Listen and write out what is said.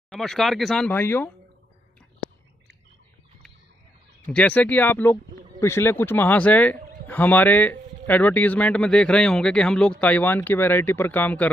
नमस्कार किसान भाइयों, जैसे कि आप लोग पिछले कुछ माह से हमारे एडवर्टीज़मेंट में देख रहे होंगे कि हम लोग ताइवान की वैरायटी पर काम कर।